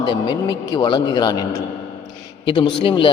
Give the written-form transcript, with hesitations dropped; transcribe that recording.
இந்த மென்மைக்கு வழங்குகிறான் என்று. இது முஸ்லீமில்.